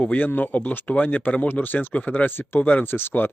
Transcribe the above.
Воєнного облаштування переможної Російської Федерації повернеться в склад.